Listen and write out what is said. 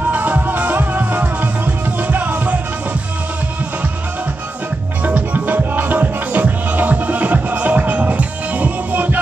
(no speech)